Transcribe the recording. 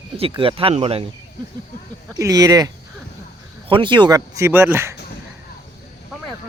มันสิเกิดทันบ่ล่ะนี่ อีหลีเด้ ขนคิ้วก็สิเบิดละ พ่อแม่ของ